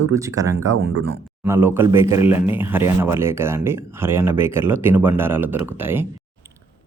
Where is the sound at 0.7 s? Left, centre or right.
Right.